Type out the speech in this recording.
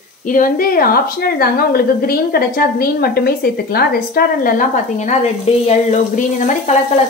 இது வந்து ஆப்ஷனல் தாங்க. உங்களுக்கு க்ரீன் கிடைச்சா க்ரீன் மட்டுமே சேர்த்துக்கலாம். ரெஸ்டாரண்ட்லலாம் பார்த்தீங்கன்னா red, yellow, green இந்த மாதிரி கலர் கலர்.